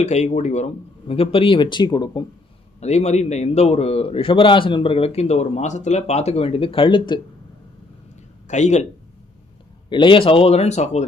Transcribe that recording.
கைகூடி வரும், மிகப்பெரிய வெற்றி கொடுக்கும். அதே மாதிரி எந்த ஒரு ரிஷபராசி நண்பர்களுக்கு இந்த ஒரு மாதத்தில் பார்த்துக்க வேண்டியது கழுத்து, கைகள், இளைய சகோதரன் சகோதரி.